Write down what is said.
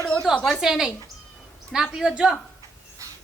ડોહો તો અભળશે નહીં. ના પીવો જો.